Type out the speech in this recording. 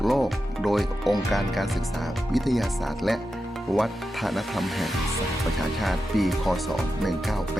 โลก โดยองค์การการศึกษาวิทยาศาสตร์และวัฒนธรรมแห่งสหประชาชาติปีคศ